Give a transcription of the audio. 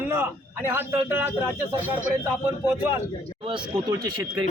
आणि हा तळतळ आज राज्य सरकारपर्यंत आपण पोहोचवाल. दिवस कोतुळचे शेतकरी.